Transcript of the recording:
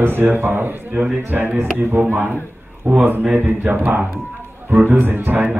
CFR, the only Chinese Igbo man who was made in Japan, produced in China.